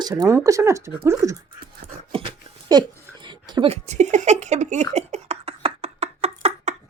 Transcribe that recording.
সামনে, আমার মুখের সামনে আসছে কুচু কুচু। খেপে গেছে, খেপে গেছে।